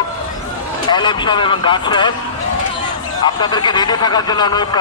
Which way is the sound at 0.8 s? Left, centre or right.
Centre.